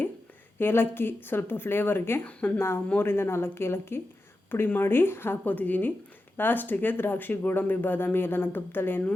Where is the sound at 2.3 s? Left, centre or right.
Centre.